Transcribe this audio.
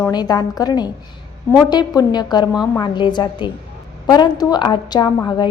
सोने दान करणे मोठे पुण्यकर्म मानले जाते. परंतु आजच्या महागाई.